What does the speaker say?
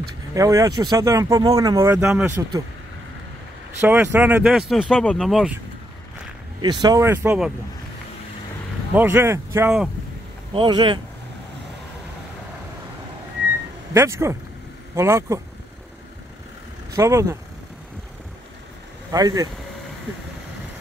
Evo ja ću sad da vam pomognem, ove dame su tu. Sa ove strane desno je slobodno, može. I sa ove je slobodno. Može, ćao. Može. Dečko, polako. Slobodno. Ajde.